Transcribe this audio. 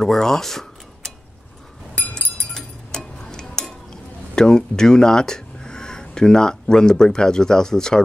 Hardware off. Do not run the brake pads without this hardware.